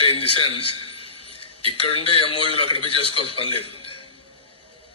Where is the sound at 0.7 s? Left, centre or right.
Left.